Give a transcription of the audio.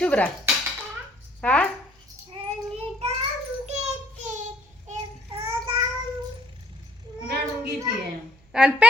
शुभ्रा हा. जाणून घेते. आणि.